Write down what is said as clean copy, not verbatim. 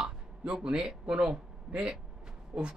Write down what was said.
よくね、このね、お